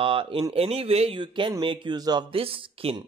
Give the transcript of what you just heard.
In any way you can make use of this skin.